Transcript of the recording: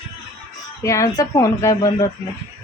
यांचा फोन काय बंद होत नाही.